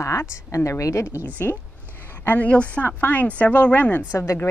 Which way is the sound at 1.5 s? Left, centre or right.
Left.